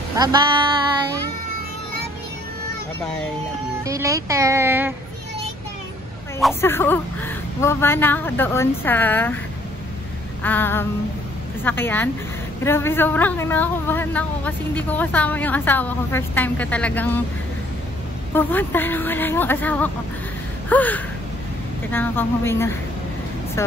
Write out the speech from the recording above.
Bye-bye! Bye-bye. Love you. See you later! See you later. Okay, so, baba na ako doon sa sasakyan. Grabe, sobrang kinakabahan ako kasi hindi ko kasama yung asawa ko. First time ko talagang pupunta nang wala yung asawa ko. Kailangan kong huminga. So,